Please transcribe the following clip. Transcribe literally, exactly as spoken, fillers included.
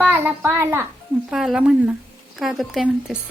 पाला पाला. पाला म्हण ना, कागद काय म्हणतेस?